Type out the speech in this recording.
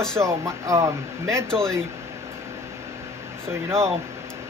Also, mentally, so you know.